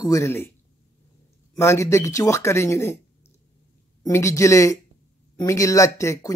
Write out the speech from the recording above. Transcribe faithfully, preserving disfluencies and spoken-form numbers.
Ko wéralee. Maa ngi dégg ci waxkat yi ñu ne mi ngi jëlee, mi ngi laajte ku.